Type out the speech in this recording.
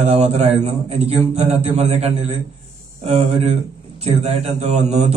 കഥാപാത്രമായിരുന്നു. എനിക്കും സത്യം പറഞ്ഞ കണ്ണില് ഒരു ചെറുതായിട്ട് എന്തോ വന്നു.